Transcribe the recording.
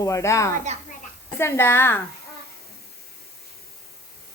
വട. രസണ്ടാ?